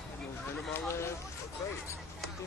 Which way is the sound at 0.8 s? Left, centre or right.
Left.